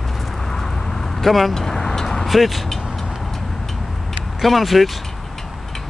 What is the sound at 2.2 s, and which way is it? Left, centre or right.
Speech, centre.